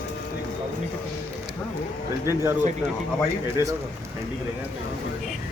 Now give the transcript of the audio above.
President గారు अपना address pending रहेगा।